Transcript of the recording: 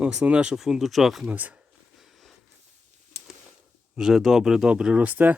Основне, що фундучок у нас вже добре-добре росте.